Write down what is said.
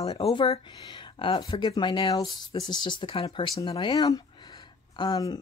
Over. Forgive my nails, this is just the kind of person that I am.